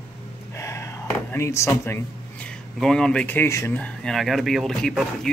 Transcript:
I need something. I'm going on vacation, and I got to be able to keep up with